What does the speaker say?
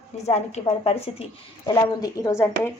నిజానికి వారి పరిస్థితి ఎలా ఉంది ఈరోజు అంటే.